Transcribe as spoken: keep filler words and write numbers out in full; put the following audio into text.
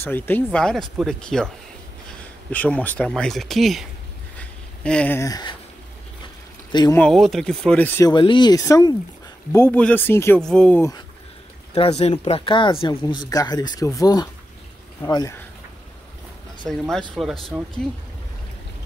Aí tem várias por aqui, ó. Deixa eu mostrar mais aqui. É... Tem uma outra que floresceu ali. São bulbos assim que eu vou trazendo pra casa em alguns gardens que eu vou. Olha, tá saindo mais floração aqui.